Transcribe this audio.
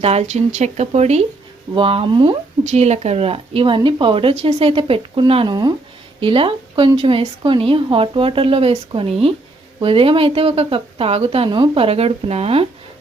దాల్చిన చెక్క పొడి, వాము, జీలకర్ర ఇవన్నీ పౌడర్ చేసి అయితే పెట్టుకున్నాను. ఇలా కొంచెం వేసుకొని హాట్ వాటర్లో వేసుకొని ఉదయం అయితే ఒక కప్ తాగుతాను పరగడుపున.